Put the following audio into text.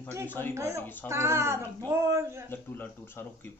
Party सारी party की सारो रंग लट्टू लाटू सारो की।